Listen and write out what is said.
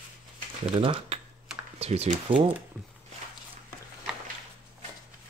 Jedinak, 224.